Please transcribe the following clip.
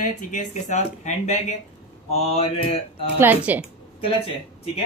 है, ठीक है, इसके साथ हैंड बैग है और क्लच है, क्लच है, ठीक है।